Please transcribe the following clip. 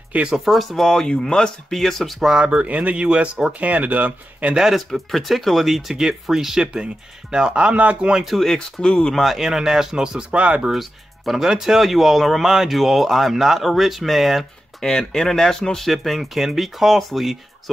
Okay, so first of all, you must be a subscriber in the US or Canada, and that is particularly to get free shipping. Now, I'm not going to exclude my international subscribers, but I'm going to tell you all and remind you all, I'm not a rich man, and international shipping can be costly. So